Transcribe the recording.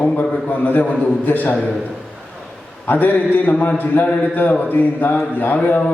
ತೊಗೊಂಬರ್ಬೇಕು ಅನ್ನೋದೇ ಒಂದು ಉದ್ದೇಶ ಆಗಿರುತ್ತೆ. ಅದೇ ರೀತಿ ನಮ್ಮ ಜಿಲ್ಲಾಡಳಿತದ ವತಿಯಿಂದ ಯಾವ್ಯಾವ.